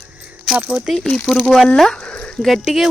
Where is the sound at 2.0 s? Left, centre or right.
Left.